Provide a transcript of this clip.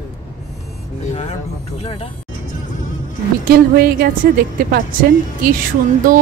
বিকেল হয়ে গেছে, দেখতে পাচ্ছেন কি সুন্দর।